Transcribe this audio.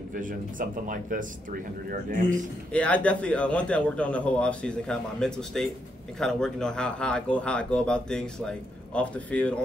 Envision something like this, 300-yard games? Yeah, I definitely, one thing I worked on the whole offseason, kind of my mental state and kind of working on how I go about things, like off the field,